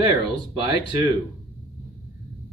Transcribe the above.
Barrels by 2.